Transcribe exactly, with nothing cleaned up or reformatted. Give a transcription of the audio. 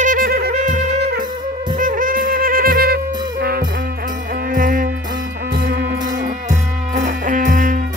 (no speech)